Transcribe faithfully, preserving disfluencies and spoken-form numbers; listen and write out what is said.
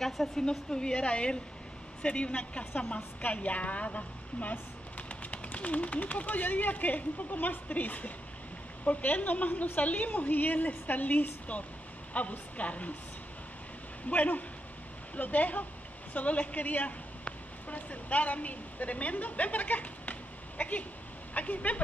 Casa si no estuviera él, sería una casa más callada, más, un poco, yo diría que un poco más triste, porque él nomás nos salimos y él está listo a buscarnos. Bueno, los dejo, solo les quería presentar a mi tremendo. Ven para acá, aquí, aquí, ven.